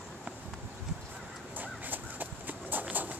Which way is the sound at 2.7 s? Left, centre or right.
Right.